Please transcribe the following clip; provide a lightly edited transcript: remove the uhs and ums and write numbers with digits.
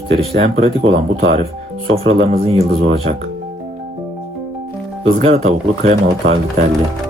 Gösterişli hem pratik olan bu tarif sofralarınızın yıldızı olacak. Izgara tavuklu kremalı tagliatelle.